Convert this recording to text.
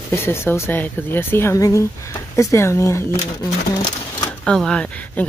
This is so sad because you see how many it's down there. Yeah, a lot. And